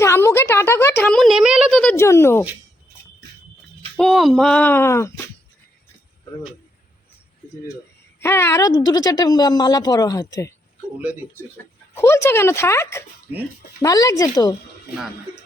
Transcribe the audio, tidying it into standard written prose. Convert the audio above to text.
ঠাম্মুকে tata কর, ঠাম্মু নেমে এলো তোদের জন্য। ও মা, হ্যাঁ আরো দুটো চারটে মালা পরো হাতে। খুলে দিচ্ছি। খুলছো কেন? থাক, ভাল লাগছে তো। না না।